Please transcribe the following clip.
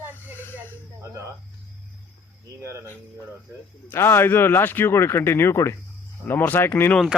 ಹಾಂ, ಇದು last Q ಕೊಡಿ, ಕಂಟಿನ್ಯೂ ಕೊಡಿ. ನಮ್ಮವ್ರ ಸಾಯಕ್ ನೀನು ಒಂದು.